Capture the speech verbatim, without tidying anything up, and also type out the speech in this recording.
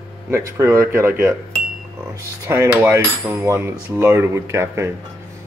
Next pre-workout I get, I'm staying away from one that's loaded with caffeine.